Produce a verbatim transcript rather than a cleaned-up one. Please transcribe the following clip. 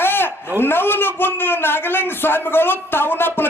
ನವಲು ಗುಂದದ ನಾಗಲಿಂಗ ಸ್ವಾಮಿಗಳು ತಾವನಪ್ಪನ.